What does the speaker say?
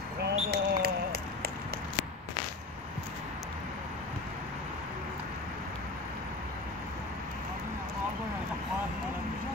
Bravo.